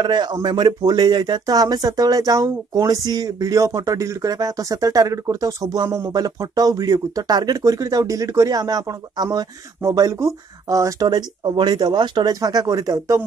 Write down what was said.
Memory ଫୁଲ୍ ହେଇଯାଇଥାଏ। ତ ଆମେ ସେତେବେଳେ ଚାହୁଁ କୌଣସି video, photo delete କରିବା ପାଇଁ। ତ ସେତେବେଳେ ଟାର୍ଗେଟ୍ କରିଥାଉ ସବୁ ଆମ ମୋବାଇଲ ଫଟୋ ଆଉ ଭିଡ଼ିଓକୁ। ତ ଟାର୍ଗେଟ୍ କରି କରି ତାକୁ ଡିଲିଟ୍ କରି ଆମେ ଆପଣଙ୍କ ଆମ ମୋବାଇଲକୁ ଷ୍ଟୋରେଜ୍ ବଢ଼େଇଥାଉ ବା ଷ୍ଟୋରେଜ୍ ଫାଙ୍କା କରିଥାଉ। ତ।